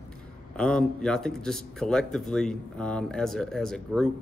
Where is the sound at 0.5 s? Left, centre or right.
Centre.